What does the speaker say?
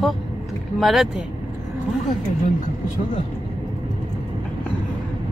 मर्द है। होगा क्या ढंग का कुछ होगा?